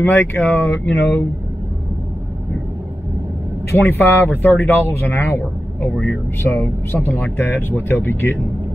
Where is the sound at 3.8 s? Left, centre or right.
Left.